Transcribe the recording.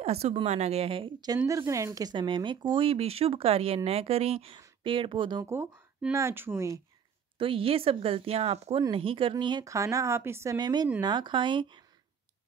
अशुभ माना गया है। चंद्र ग्रहण के समय में कोई भी शुभ कार्य न करें, पेड़ पौधों को ना छुएं। तो ये सब गलतियां आपको नहीं करनी है। खाना आप इस समय में ना खाएं।